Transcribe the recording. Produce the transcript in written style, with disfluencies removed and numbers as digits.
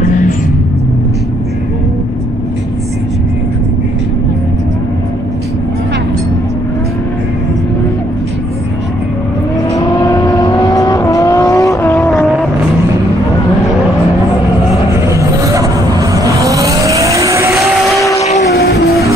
(no speech)